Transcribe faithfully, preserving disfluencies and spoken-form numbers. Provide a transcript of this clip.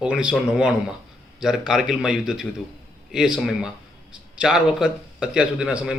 ઓગણીસો નવ્વાણુંમાં જ્યારે કારગિલમાં યુદ્ધ થયું હતું એ સમયમાં ચાર વખત અત્યાર સુધીના સમયમાં.